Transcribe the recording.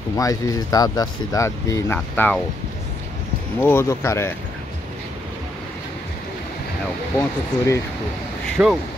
Mais visitado da cidade de Natal, Morro do Careca. É o ponto turístico show!